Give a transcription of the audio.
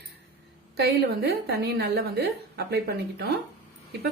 கையில் வந்து தண்ணியை நல்லா வந்து அப்ளை பண்ணிக்கிட்டோம். இப்போ